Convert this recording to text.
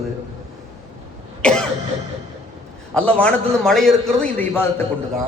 அல்லாஹ் வானத்திலிருந்து மழை இருக்கிறதும் இந்த இபாதத்தை கொண்டுதான்.